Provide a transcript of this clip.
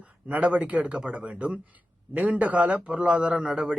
நடவடிக்கை எடுக்கப்பட வேண்டும். நீண்டகால பொருளாதார நடவடிக்கை.